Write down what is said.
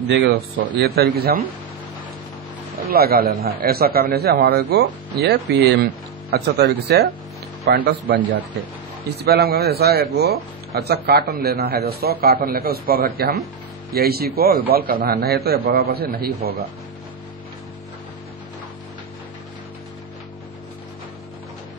देखिए दोस्तों, ये तरीके से हम लगा लेना है। ऐसा करने से हमारे को ये अच्छा तरीके से पॉइंटर्स बन जाते हैं। इससे पहले हम ऐसा एक वो अच्छा कॉटन लेना है दोस्तों। कॉटन लेकर उस पर रख के हम ये इसी को रिवॉल्व करना है, नहीं तो ये बराबर से नहीं होगा।